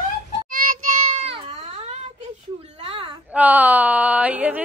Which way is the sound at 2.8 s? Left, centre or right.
Centre.